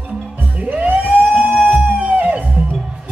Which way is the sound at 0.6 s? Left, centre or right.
Right.